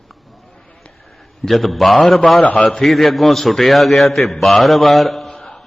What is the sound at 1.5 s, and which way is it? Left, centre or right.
Speech, centre.